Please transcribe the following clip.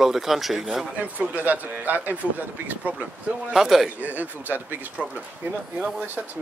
Over the country, you know. Enfield's had the biggest problem. Have they? Yeah, Enfield's had the biggest problem. You know what they said to me?